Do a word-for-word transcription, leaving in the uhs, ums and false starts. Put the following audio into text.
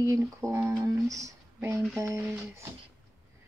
Unicorns, rainbows.